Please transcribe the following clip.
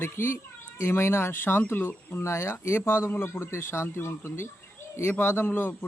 వారికి ఏమైనా శాంతులు ఉన్నాయా? ఏ పాదములో పుడితే శాంతి ఉంటుంది? ఏ పాదంలో?